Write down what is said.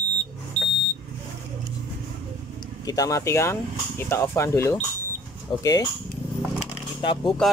Kita matikan, kita off-kan dulu. Oke. Kita buka.